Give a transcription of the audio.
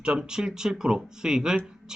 6.77% 수익을